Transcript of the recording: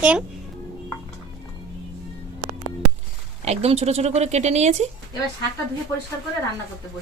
একদম ছোট ছোট করে কেটে নিয়েছি। এবার শাকটা ধুয়ে পরিষ্কার করে রান্না করতে বসে।